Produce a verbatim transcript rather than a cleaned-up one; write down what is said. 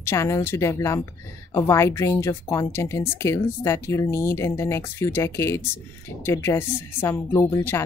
Channel to develop a wide range of content and skills that you'll need in the next few decades to address some global challenges.